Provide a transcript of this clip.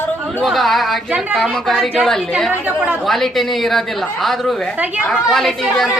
ಇವಾಗ ಆಗಿರೋ ಕಾಮಗಾರಿಗಳಲ್ಲಿ ಕ್ವಾಲಿಟಿನೇ ಇರೋದಿಲ್ಲ. ಆದ್ರೂ ಆ ಕ್ವಾಲಿಟಿ ಇದೆ ಅಂತ.